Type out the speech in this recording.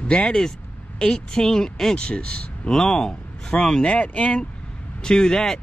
That is 18 inches long from that end to that.